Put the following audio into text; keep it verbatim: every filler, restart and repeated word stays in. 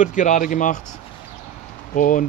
Wird gerade gemacht. Und